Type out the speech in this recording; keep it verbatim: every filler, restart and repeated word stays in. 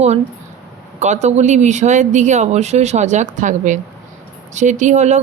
কতগুলি বিষয়ের দিকে অবশ্যই সজাগ থাকবেন। সেটি হলো।